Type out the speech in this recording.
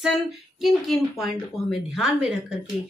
किन किन पॉइंट को हमें ध्यान में रख करके।